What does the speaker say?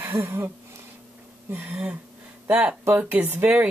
That book is very